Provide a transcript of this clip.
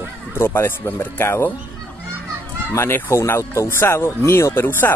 Ropa de supermercado. Manejo un auto usado, mío pero usado.